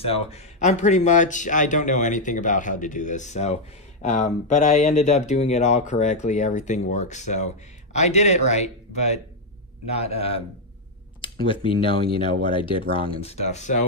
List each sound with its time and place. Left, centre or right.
0.0 s speech: left
11.2 s a sound: centre
11.6 s speech: centre